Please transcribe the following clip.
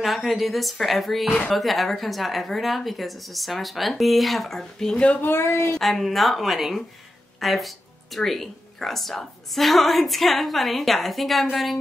I'm not gonna do this for every book that ever comes out ever now because this is so much fun. We have our bingo board. I'm not winning. I have 3 crossed off, so it's kind of funny. Yeah, I think I'm going